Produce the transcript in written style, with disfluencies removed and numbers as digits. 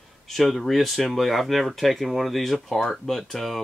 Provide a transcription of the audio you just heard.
Show the reassembly. I've never taken one of these apart, but